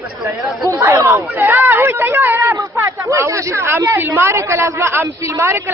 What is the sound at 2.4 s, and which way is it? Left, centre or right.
Speech, right.